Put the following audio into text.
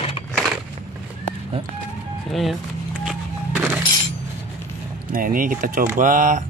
Nah, ini kita coba.